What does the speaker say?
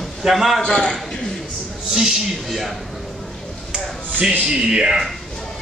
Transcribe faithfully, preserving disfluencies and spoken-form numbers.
Chiamata Sicilia. Sicilia.